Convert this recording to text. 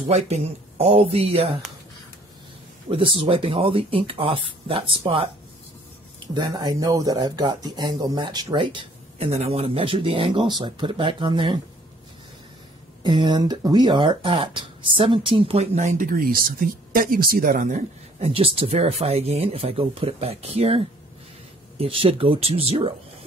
Wiping all the where this is wiping all the ink off that spot, then I know that I've got the angle matched right. And then I want to measure the angle, so I put it back on there. And we are at 17.9 degrees. I think, yeah, you can see that on there. And just to verify again, if I go put it back here, it should go to 0.